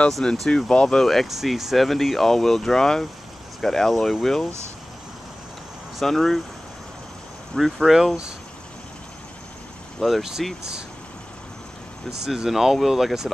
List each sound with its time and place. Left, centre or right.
0.2 s speech: centre
5.9 s speech: centre
7.5 s speech: centre
9.9 s speech: centre
12.3 s speech: centre